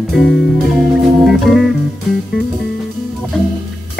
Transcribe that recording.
(no speech)